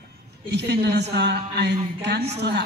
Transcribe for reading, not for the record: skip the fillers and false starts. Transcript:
Ich finde, das war ein ganz toller